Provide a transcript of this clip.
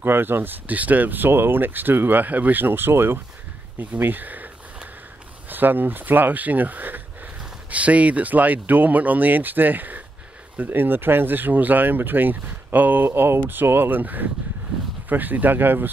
Grows on disturbed soil next to original soil. You can be sun flourishing a seed that's laid dormant on the edge there in the transitional zone between old soil and freshly dug over.